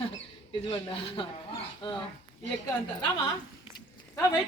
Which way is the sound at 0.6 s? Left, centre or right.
Left.